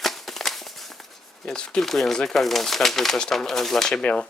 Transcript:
Jest w kilku językach, więc każdy coś tam dla siebie.